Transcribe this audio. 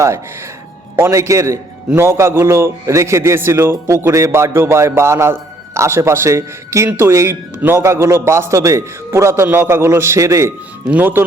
অনেকের নৌকাগুলো রেখে দিয়েছিল পুকুরে বা ডোবায় বা আশেপাশে, কিন্তু এই নৌকাগুলো বাস্তবে পুরাতন নৌকাগুলো সেরে নতুন।